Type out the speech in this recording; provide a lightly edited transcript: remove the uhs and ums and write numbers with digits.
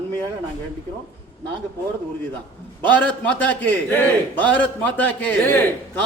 உண்மையாக நாங்கள் கண்டிக்கிறோம். நாங்கள் போகிறது உறுதி தான். பாரத் மாதா கே, பாரத் மாதா கே.